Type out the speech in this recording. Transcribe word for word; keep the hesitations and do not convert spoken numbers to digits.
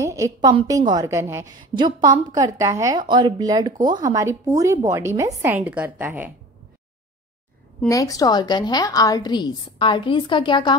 एक pumping organ है जो पंप करता है और ब्लड को हमारी पूरी बॉडी में सेंड करता है। नेक्स्ट ऑर्गन है आर्टरीज। आर्टरीज का क्या काम?